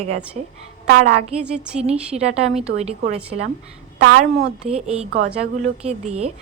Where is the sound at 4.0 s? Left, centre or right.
Right.